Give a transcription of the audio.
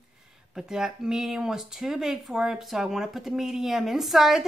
But that medium was too big for it, so I want to put the medium inside the